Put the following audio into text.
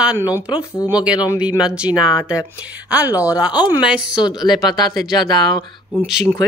Hanno un profumo che non vi immaginate. Allora, ho messo le patate già da un 5